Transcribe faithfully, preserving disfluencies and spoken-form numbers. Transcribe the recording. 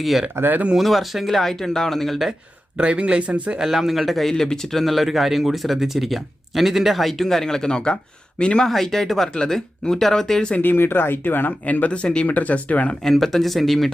Year, അതായത് മൂന്ന് വർഷമെങ്കിലും ആയിട്ടുണ്ടാവണം നിങ്ങളുടെ ഡ്രൈവിംഗ് ലൈസൻസ് എല്ലാം നിങ്ങളുടെ കയ്യിൽ ലഭിച്ചിട്ടെന്നുള്ള ഒരു കാര്യം കൂടി ശ്രദ്ധിച്ചിരിക്കാം. ഇനി ഇതിന്റെ ഹൈറ്റും കാര്യങ്ങളൊക്കെ നോക്കാം. മിനിമം ഹൈറ്റ് ആയിട്ട് പറഞ്ഞിട്ടുള്ളത് നൂറ്ററുപത്തേഴ് സെൻറ്റിമീറ്റർ ഹൈറ്റ് വേണം, എൺപത് സെൻറ്റിമീറ്റർ ചെസ്റ്റ് വേണം, എൺപത്തഞ്ച് സെൻറ്റിമീറ്റർ.